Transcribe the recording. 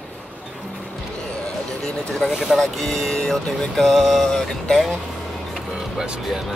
Ya, jadi ini ceritanya kita lagi OTW ke Genteng. Ke Mbak Suliana.